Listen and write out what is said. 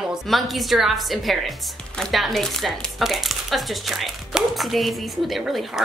Monkeys, giraffes, and parrots. Like, that makes sense. Okay, let's just try it. Oopsie daisies. Ooh, they're really hard.